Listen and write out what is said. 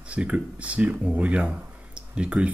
C'est que si on regarde les coefficients